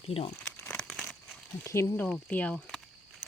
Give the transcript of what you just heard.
พี่น้อง เห็นดอกเดียว